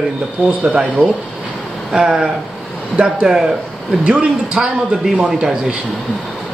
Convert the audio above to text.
In the post that I wrote, that during the time of the demonetization,